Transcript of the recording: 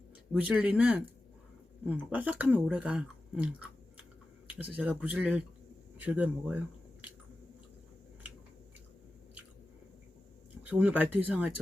뮤즐리는 바삭하면 오래가. 그래서 제가 뮤즐리를 즐겨 먹어요. 그래서 오늘 말투 이상하죠?